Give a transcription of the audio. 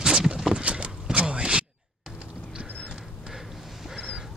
Holy shit.